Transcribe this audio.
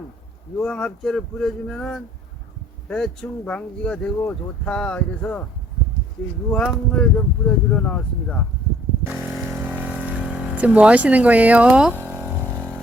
유황합제를 뿌려주면은 해충 방지가 되고 좋다. 이래서 지금 유황을 좀 뿌려주러 나왔습니다. 지금 뭐 하시는 거예요?